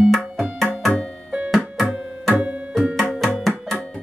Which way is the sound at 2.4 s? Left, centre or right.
Right.